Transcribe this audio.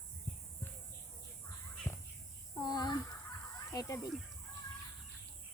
এটা দিই।